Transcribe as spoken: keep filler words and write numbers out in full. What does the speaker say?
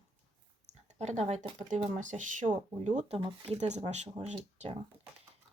Тепер давайте подивимося, що у лютому піде з вашого життя.